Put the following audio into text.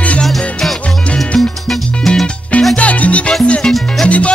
Gha lele o. Ẹjọ́ ni mo ṣe, èmi mo.